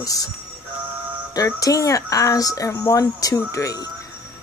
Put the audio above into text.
13 as in 1, 2, 3.